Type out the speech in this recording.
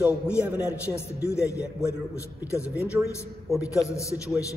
So we haven't had a chance to do that yet, whether it was because of injuries or because of the situation.